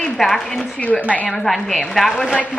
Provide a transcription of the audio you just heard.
Back into my Amazon game. That was like